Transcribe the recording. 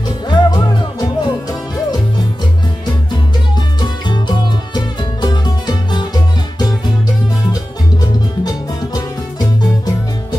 ¡Qué bueno, amor!